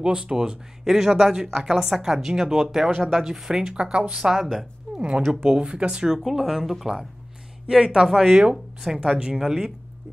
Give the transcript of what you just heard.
Gostoso. Ele já dá aquela sacadinha do hotel já dá de frente com a calçada, onde o povo fica circulando, claro. E aí tava eu, sentadinho ali.